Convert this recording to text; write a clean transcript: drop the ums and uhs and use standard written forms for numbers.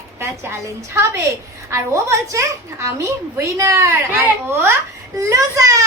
একটা চ্যালেঞ্জ হবে। আর ও বলছে আমি উইনার আর ও লুজার।